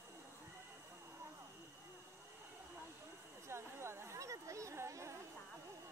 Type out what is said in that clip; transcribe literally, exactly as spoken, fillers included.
这样热的。那个得意来那啥。